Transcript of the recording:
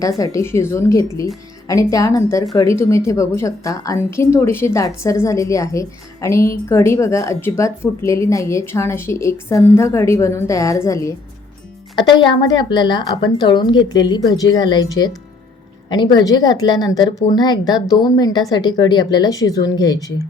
मिनिटासाठी शिजवून घेतली आणि त्यानंतर कढी तुम्ही इथे बघू शकता आणखीन थोडीशी दाटसर झालेली आहे आणि कढी बघा अजिबात फुटलेली नाही आहे, छान अशी एकसंध कढी बनवून तयार झाली आहे. आता यामध्ये आपल्याला आपण तळून घेतलेली भजी घालायची आहेत आणि भजी घातल्यानंतर पुन्हा एकदा 2 मिनिटासाठी कढी आपल्याला शिजवून घ्यायची.